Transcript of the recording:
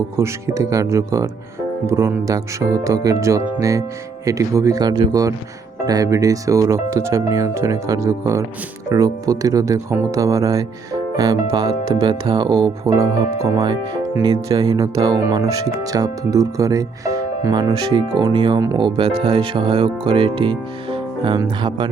খুশকিতে কার্যকর। ব্রণ দাগসহ ত্বকের যত্নে এটি খুবই কার্যকর। ডায়াবেটিস ও রক্তচাপ নিয়ন্ত্রণে কার্যকর। রোগ প্রতিরোধের ক্ষমতা বাড়ায়, বাত ব্যথা ও ফোলাভাব কমায়, নিদ্রাহীনতা ও মানসিক চাপ দূর করে, মানসিক অনিয়ম ও ব্যথায় সহায়ক করে এটি। হাঁপানি।